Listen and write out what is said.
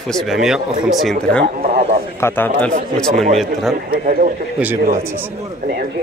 1750 درهم، قطعة ب 1800 درهم، ويجيب الله تيسير.